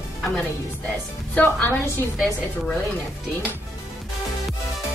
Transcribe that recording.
I'm gonna use this. So I'm gonna just use this. It's really nifty.